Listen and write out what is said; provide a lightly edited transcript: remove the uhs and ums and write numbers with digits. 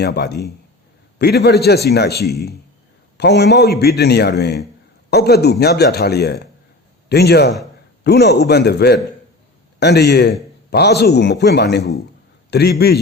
ရပါသည်။ဘေးတစ်ဖက်တစ်ချက်စီ၌ရှိ၏။ဖောင်ဝင်ပေါက်၏ဘေးတနေရာတွင်အောက်ဘက်သို့မြားပြထားလျက် Danger, do not open the valve အန္တရာယ်ဘားအဆို့ကိုမဖွင့်ပါနှင့်ဟုသတိပေး။